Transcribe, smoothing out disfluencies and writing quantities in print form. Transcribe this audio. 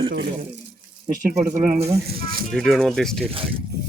Still photo তোলেন আলাদা। ভিডিওর মধ্যে স্টিল হয়।